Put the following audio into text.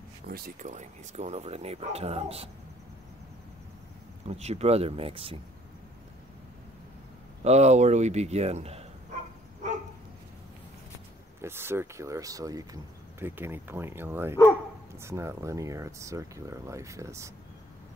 Where's he going? He's going over to neighbor Tom's. What's your brother, Maxie? Oh, where do we begin? It's circular, so you can pick any point you like. It's not linear, it's circular, life is.